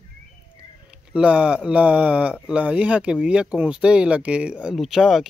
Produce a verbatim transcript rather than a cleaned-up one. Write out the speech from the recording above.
La, la, la hija que vivía con usted y la que luchaba aquí.